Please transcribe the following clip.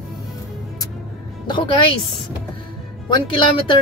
Nako guys, 1 kilometer.